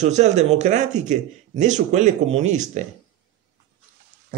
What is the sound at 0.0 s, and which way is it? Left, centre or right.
Speech, right.